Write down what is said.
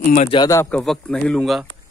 मैं ज़्यादा आपका वक्त नहीं लूँगा।